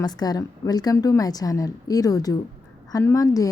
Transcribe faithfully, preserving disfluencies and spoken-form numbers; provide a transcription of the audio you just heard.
నమస్కారం, welcome to my channel. ఈరోజు హనుమాన్ జయంతి.